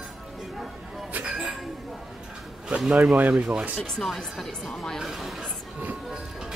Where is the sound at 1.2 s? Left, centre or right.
Centre.